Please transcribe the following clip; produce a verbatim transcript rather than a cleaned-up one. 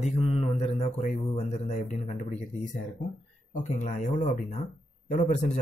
அதிகம்னு வந்திருந்தால் குறைவு வந்திருந்தால் எப்படின்னு கண்டுபிடிக்கிறது ஈஸியாக இருக்கும். ஓகேங்களா? எவ்வளோ அப்படின்னா எவ்வளோ பெர்சன்டேஜ்?